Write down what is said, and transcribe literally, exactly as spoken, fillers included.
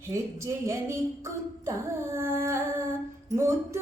ಹೆಜ್ಜೆಯ ನಿಕ್ಕುತ್ತಾ ಮುದ್ದು.